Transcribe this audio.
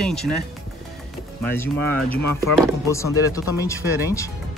Gente, né? Mas de uma forma, a composição dele é totalmente diferente.